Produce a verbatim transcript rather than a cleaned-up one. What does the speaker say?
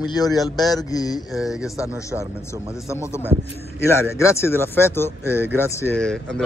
Migliori alberghi eh, che stanno a Sharm, insomma, si sta molto bene. Ilaria, grazie dell'affetto, eh, grazie Andrea.